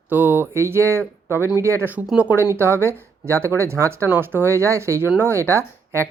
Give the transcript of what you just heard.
তো এই যে টবের মিডিয়া, এটা শুকনো করে নিতে হবে যাতে করে ঝাঁঝটা নষ্ট হয়ে যায়, সেই জন্য এটা এক।